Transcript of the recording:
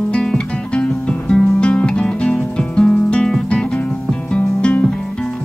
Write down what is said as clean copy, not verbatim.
(no speech)